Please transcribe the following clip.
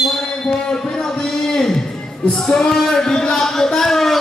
Warning for penalty. Score, bigla po tayo.